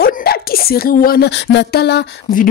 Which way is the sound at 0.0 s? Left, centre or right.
Left.